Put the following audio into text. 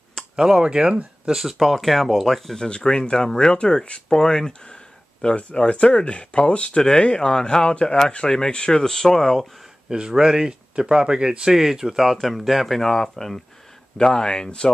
Hello again. This is Paul Campbell, Lexington's Green Thumb Realtor, exploring our third post today on how to actually make sure the soil is ready to propagate seeds without them damping off and dying. So